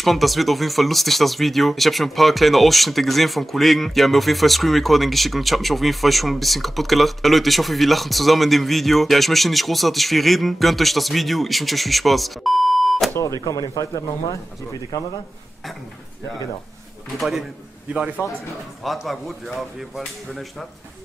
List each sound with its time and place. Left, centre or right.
0.0 s speech: centre
13.2 s speech: left
17.2 s speech: centre
18.2 s speech: right
18.9 s speech: centre